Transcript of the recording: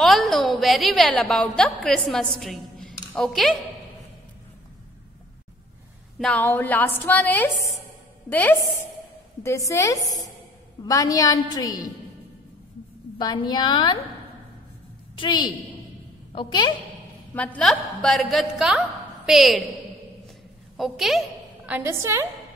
All know very well about the Christmas tree. Okay. Now last one is this. This is banyan tree. Banyan tree. Okay. मतलब बरगद का पेड़. Okay, understand?